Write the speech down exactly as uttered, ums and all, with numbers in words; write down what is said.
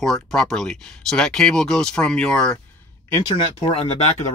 Port properly. So that cable goes from your internet port on the back of the